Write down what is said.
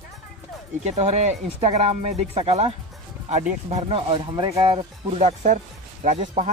इके तोहरे इंस्टाग्राम में देख सकला RDX भरनो और हमरे का प्रोडक्शन राजेश पहान।